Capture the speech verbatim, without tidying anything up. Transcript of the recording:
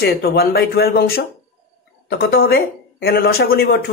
তো one by twelve অংশ। তো কত হবে? এখানে লসাগু নিব। টু।